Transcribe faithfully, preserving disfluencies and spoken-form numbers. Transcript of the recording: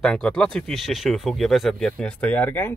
Lacit is, és ő fogja vezetgetni ezt a járgányt.